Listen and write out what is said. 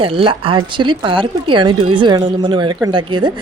അല്ല, actually പാറുക്കുട്ടിയാണ് toys വേണമെന്ന് പറഞ്ഞ് വഴക്കുണ്ടാക്കിയത്.